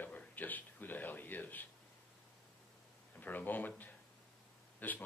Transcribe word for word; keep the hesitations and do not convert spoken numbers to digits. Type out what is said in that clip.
Just who the hell he is. And for a moment, this